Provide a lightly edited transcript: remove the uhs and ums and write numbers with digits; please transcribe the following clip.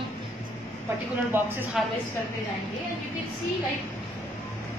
Particular boxes harvest करते जाएंगे and you can see like.